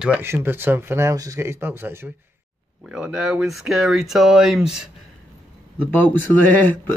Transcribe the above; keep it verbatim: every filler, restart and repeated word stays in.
Into action, but um, for now, let's just get these bolts out, shall we? We are now in scary times. The bolts are there, but